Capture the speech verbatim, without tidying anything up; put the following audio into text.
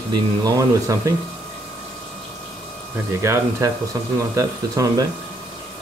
In line with something, maybe a garden tap or something like that for the time being.